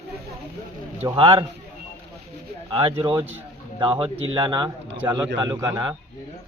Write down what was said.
જોહાર. આજ રોજ દાહોદ જિલ્લાના ઝાલોદ તાલુકાના